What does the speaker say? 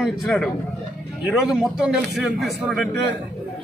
ఇచ్చినాడు. ఈరోజు మొత్తం కలిసి ఎంత ఇస్తున్నాడంటే